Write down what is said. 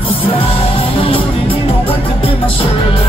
In the morning, you don't wake up in my shirt.